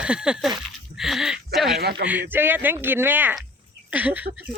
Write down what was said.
เจ้าเฮ็ดหยังกินแม่?